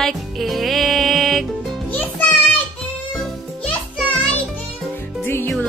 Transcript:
Like egg? Yes, I do. Yes, I do. Do you